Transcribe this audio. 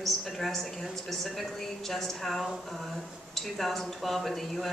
Address again specifically just how 2012 in the U.S.